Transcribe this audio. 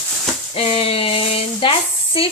And that's it.